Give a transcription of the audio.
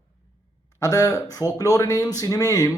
അത് ഫോക്ലോറിനെയും സിനിമയെയും.